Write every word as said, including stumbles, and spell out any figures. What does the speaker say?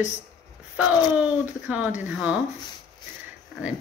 Just fold the card in half and then